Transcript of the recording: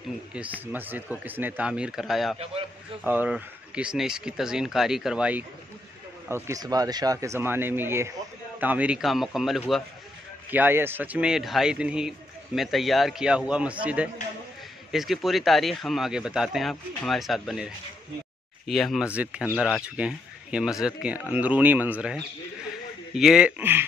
इस मस्जिद को किसने तामीर कराया और किसने इसकी तज़ईन कारी करवाई और किस बादशाह के ज़माने में ये तामीरी काम मुकम्मल हुआ। क्या यह सच में 2.5 दिन ही में तैयार किया हुआ मस्जिद है? इसकी पूरी तारीख़ हम आगे बताते हैं, आप हमारे साथ बने रहें। यह मस्जिद के अंदर आ चुके हैं। ये मस्जिद के अंदरूनी मंज़र है। ये।